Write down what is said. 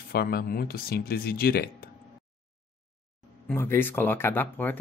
Forma muito simples e direta. Uma vez colocada a porta,